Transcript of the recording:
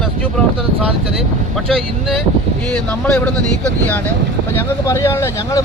Rescue പ്രവർത്തനം സാധിച്ചത്. പക്ഷേ ഇന്ന് ഈ നമ്മളെ ഇവിടെ നിന്ന് നീക്കം ചെയ്യാണ്. അപ്പം ഞങ്ങൾക്ക് പറയാനുള്ളത്, ഞങ്ങൾ